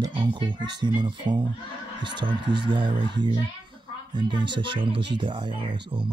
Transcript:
The uncle, we see him on the phone. He's talking to this guy right here. And then he says Sheldon versus the IRS. Oh my.